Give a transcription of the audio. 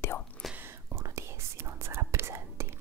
Uno di essi non sarà presente.